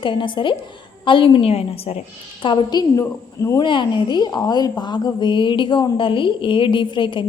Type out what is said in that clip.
అయినా సరే, అల్యూమినియం అయినా సరే. కాబట్టి నూనె అనేది ఆయిల్ బాగా వేడిగా ఉండాలి ఏ డీప్ ఫ్రైకైనా.